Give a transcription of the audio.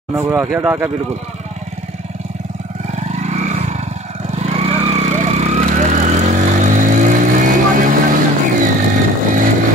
डाका बिल्कुल।